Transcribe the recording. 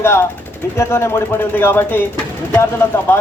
విద్యతోనే ముడిపడి ఉంది కాబట్టి విద్యార్థులంతా బాగా.